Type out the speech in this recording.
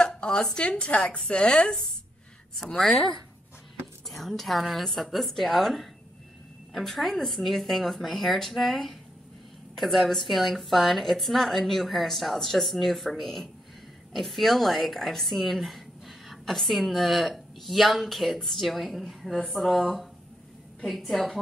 Austin, Texas. Somewhere downtown. I'm gonna set this down. I'm trying this new thing with my hair today because I was feeling fun. It's not a new hairstyle, it's just new for me. I feel like I've seen the young kids doing this little pigtail.